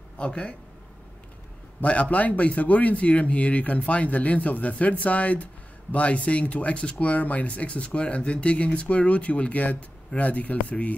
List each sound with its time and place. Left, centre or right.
0.2 s speech: left
1.8 s speech: left